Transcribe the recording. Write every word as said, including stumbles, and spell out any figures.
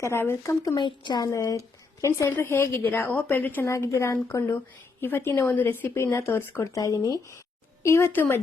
Welcome to my channel friends. ಎಲ್ಲರೂ ಹೇಗಿದ್ದೀರಾ? Hope ಎಲ್ಲರೂ ಚೆನ್ನಾಗಿದ್ದೀರಾ ಅಂದ್ಕೊಂಡು ಇವತ್ತಿನ ಒಂದು ರೆಸಿಪಿನ ತೋರಿಸ್ಕೊಡ್ತಾ ಇದ್ದೀನಿ. ಇವತ್ತು.